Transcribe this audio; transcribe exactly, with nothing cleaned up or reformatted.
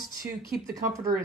To keep the comforter in.